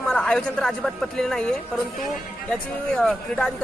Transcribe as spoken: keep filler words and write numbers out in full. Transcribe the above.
मला आयोजन तर अजिबात पटलेलं नाही आहे, परंतु याची अ, क्रीडा अधिकारी.